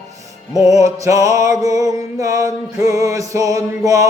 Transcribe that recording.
못 자국 난 그 손과.